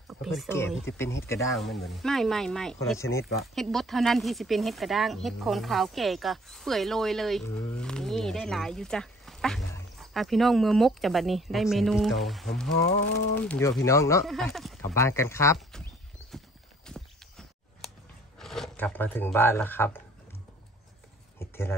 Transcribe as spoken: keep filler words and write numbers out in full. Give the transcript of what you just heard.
เอาไป เพิ่นแก่มันจะเป็นเห็ดกระด้างมันบ่นี่ ไม่ไม่ไม่ คนละชนิดวะ เห็ดบดเท่านั้นที่จะเป็นเห็ดกระด้างเห็ดโคนขาวแก่ก็เปื่อยโรยเลย นี่ได้หลายอยู่จ้ะไป พาพี่น้องมือมกจะบัดนี้ได้เมนู หอมๆโยพี่น้องเนาะกลับบ้านกันครับ กลับมาถึงบ้านแล้วครับ เห็ดเทระ